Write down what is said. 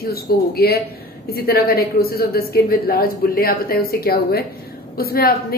थी उसको हो गया है। इसी तरह का necrosis of the skin with large bullae, आप बताएं उससे क्या हुआ है। उसमें आपने।